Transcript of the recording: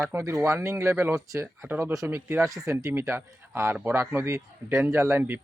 বরাক নদীর warning level হচ্ছে 18.83 centimetre, আর বরাক নদীর ডেঞ্জার লাইন।